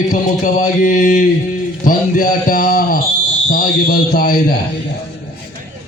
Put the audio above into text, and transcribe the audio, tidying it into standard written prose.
ಏಕಮುಖವಾಗಿ ಪಂದ್ಯಾಟ ಸಾಗಿ ಬರ್ತಾ ಇದೆ.